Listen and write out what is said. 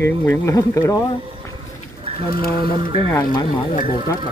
Nguyện lớn cỡ đó. Nên cái ngài mãi mãi là Bồ Tát.